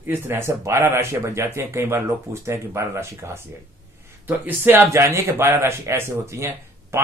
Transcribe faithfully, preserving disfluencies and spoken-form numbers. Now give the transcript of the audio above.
इस तरह से बारह राशियां बन जाती हैं। कई बार लोग पूछते हैं कि बारह राशि कहां से आई, तो इससे आप जानिए कि बारह राशि ऐसे होती हैं।